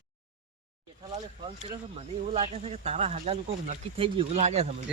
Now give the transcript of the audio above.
જેઠાલાલે phone કર્યો છે, મને એવું લાગે છે કે તારા હગાનું કોક નક્કી થઈ ગયું એવું લાગે છે મને.